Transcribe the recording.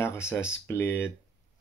Ako sa Split.